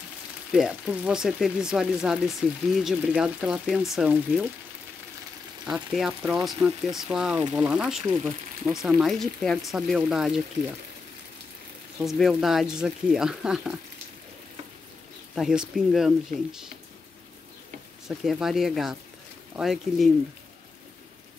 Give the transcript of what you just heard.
Por você ter visualizado esse vídeo. Obrigado pela atenção, viu? Até a próxima, pessoal. Vou lá na chuva mostrar mais de perto essa beldade aqui, ó. Essas beldades aqui, ó. Tá respingando, gente. Isso aqui é variegata. Olha que lindo.